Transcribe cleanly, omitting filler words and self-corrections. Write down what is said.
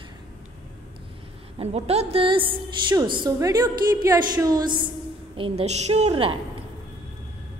And what are these? Shoes. So where do you keep your shoes? In the shoe rack.